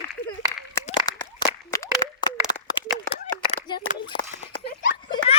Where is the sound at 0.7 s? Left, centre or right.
Centre.